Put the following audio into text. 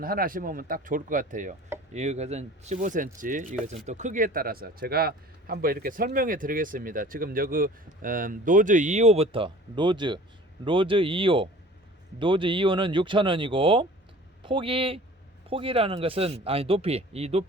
하나 심으면 딱 좋을 것 같아요. 이것은 15cm, 이것은 또 크기에 따라서 제가 한번 이렇게 설명해 드리겠습니다. 지금 여기 로즈 2호부터 로즈 2호, 로즈 2호는 6,000원이고 폭이라는 것은 아니 높이, 이 높이.